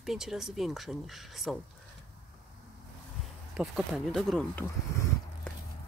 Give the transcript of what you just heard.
5 razy większe niż są po wkopaniu do gruntu.